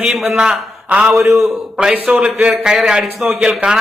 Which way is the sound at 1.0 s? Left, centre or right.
Centre.